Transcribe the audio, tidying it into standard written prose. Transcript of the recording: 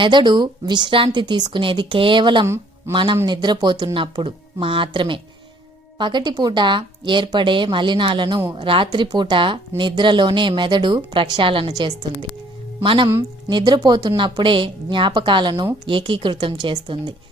మెదడు విశ్రాంతి తీసుకునేది కేవలం మనం నిద్రపోతున్నప్పుడు మాత్రమే. పగటిపూట ఏర్పడే మలినాలను రాత్రిపూట నిద్రలోనే మెదడు ప్రక్షాళన చేస్తుంది. మనం నిద్రపోతున్నప్పుడే జ్ఞాపకాలను ఏకీకృతం చేస్తుంది.